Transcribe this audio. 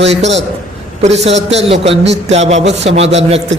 करत परिसरातील लोकांनी त्याबाबत समाधान व्यक्त.